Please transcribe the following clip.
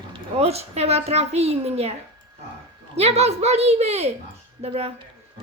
Oś chyba trafi mnie. Nie pozwolimy! Dobra.